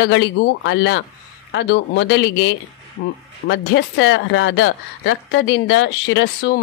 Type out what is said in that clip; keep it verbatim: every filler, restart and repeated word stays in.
ಗಳಿಗೂ ಅಲ್ಲ. ಅದು ಮೊದಲಿಗೆ ಮಧ್ಯಸ್ಥರಾದ ರಕ್ತದಿಂದ ಶಿರಸ್ಸು.